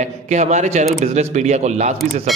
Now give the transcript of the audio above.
कि हमारे channel business पीडिया को लाजमी से।